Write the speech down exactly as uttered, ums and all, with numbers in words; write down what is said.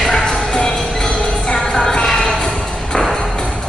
Watch it, turn it, leave it, stop, format it.